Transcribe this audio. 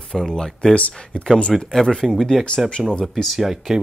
Like this. It comes with everything with the exception of the PCI cable.